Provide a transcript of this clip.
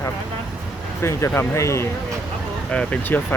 ครับ ซึ่งจะทำให้ เป็นเชื้อไฟ